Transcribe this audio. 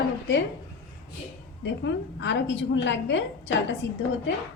হতে দেখুন আরও কিছুক্ষণ লাগবে চালটা সিদ্ধ হতে।